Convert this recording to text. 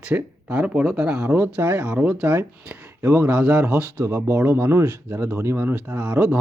তারপরও তারা আরও চায়, আরও চায় এবং রাজার হস্ত বা বড় মানুষ, যারা ধনী মানুষ, তারা আরও।